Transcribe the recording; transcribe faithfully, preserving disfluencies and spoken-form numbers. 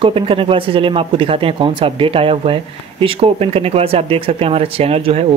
Open करने के बाद से चलिए हम आपको दिखाते हैं कौन सा अपडेट आया हुआ है। इसको ओपन करने के बाद से आप देख सकते हैं हमारा चैनल जो है।